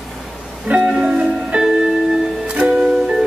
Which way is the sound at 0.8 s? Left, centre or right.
Centre.